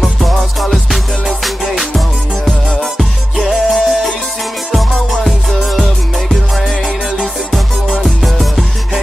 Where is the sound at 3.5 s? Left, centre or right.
Centre.